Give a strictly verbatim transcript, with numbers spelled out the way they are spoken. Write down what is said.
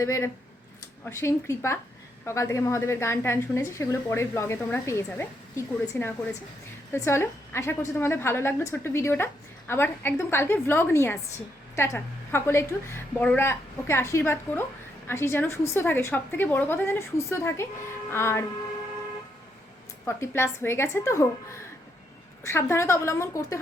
মহাদেবের অসীম কৃপা। সকাল থেকে মহাদেবের গান টান শুনেছি, সেগুলো পরের ব্লগে তোমরা পেয়ে যাবে, কি করেছি না করেছি। তো চলো, আশা করছি তোমাদের ভালো লাগলো ছোট্ট ভিডিওটা। আবার একদম কালকে ভ্লগ নিয়ে আসছি। টাটা। সকলে একটু বড়রা ওকে আশীর্বাদ করো, আশিস যেন সুস্থ থাকে, সব থেকে বড় কথা যেন সুস্থ থাকে। আর ফর্টি প্লাস হয়ে গেছে তো সাবধানতা অবলম্বন করতে হয়।